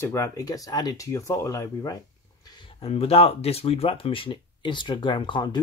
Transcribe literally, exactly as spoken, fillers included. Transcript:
Instagram, it gets added to your photo library, right? And without this read write permission, Instagram can't do